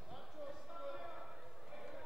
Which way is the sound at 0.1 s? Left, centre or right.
Centre.